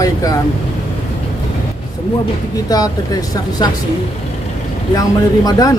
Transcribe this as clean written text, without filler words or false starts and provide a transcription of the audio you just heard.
Semua bukti kita terkait saksi-saksi yang menerima dana.